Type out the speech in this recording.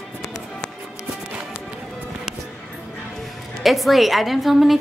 It's late. I didn't film anything.